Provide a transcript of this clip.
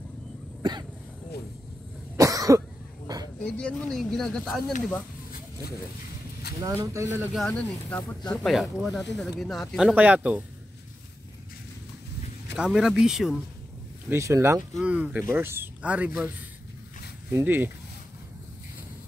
Pwede yan mo na yung ginagataan yan, di ba? Pwede rin. Wala naman tayong lalagyanan eh. Dapat lahat Ano kaya? Makukuha natin, lalagyan natin. Ano kaya to? Camera vision. Vision lang? Hmm. Reverse. Ah, reverse. Hindi eh.